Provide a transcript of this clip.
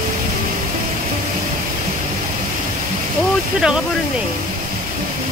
오, 튀 나가버렸네.